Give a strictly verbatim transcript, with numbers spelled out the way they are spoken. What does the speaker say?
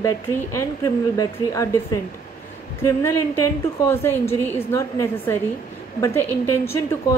Battery and criminal battery are different. Criminal intent to cause the injury is not necessary, but the intention to cause